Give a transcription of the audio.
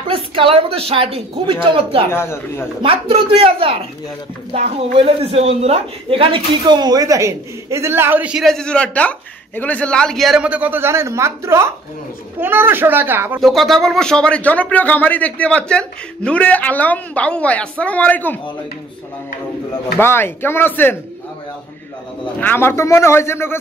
Plus কালারের মধ্যে শার্টিং খুবই চমৎকার, মাত্র 2000 দাম বলে দিছে বন্ধুরা। এখানে কি কম হয়ে দেখেন, এই যে লাহোরি সিরাজি জোড়াটা, এগুলো হচ্ছে লাল গিয়ারের মধ্যে কত জানেন? মাত্র 1500 টাকা। আবার তো কথা বলবো সবারই জনপ্রিয় খামারি দেখতে পাচ্ছেন নূরে আলম বাবু ভাই। আসসালামু আলাইকুম ভাই, কেমন আছেন? আমার তো মনে হয় যে।